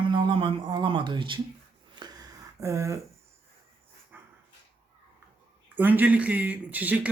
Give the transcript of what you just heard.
Alamadığı için. Öncelikle çiçekli.